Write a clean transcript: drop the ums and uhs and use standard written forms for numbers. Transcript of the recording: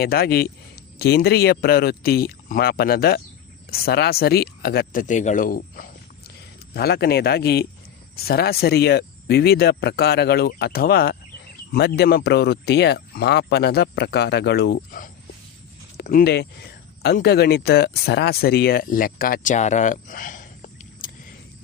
ಮೂರನೇದಾಗಿ ಕೇಂದ್ರೀಯ ಪ್ರವೃತ್ತಿ ಮಾಪನದ ಸರಾಸರಿ ಅಗತ್ಯತೆಗಳು. ನಾಲ್ಕನೇದಾಗಿ ಸರಾಸರಿಯ ವಿವಿಧ ಪ್ರಕಾರಗಳು ಅಥವಾ ಮಧ್ಯಮ ಪ್ರವೃತ್ತಿಯ ಮಾಪನದ ಪ್ರಕಾರಗಳು. ಮುಂದೆ ಅಂಕಗಣಿತ ಸರಾಸರಿಯ ಲೆಕ್ಕಾಚಾರ.